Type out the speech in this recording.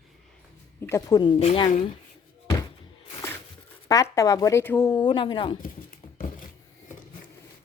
มีแต่ผุ่นหรือยัง ปัดแต่ว่าบ่ได้ทูเนาะพี่น้อง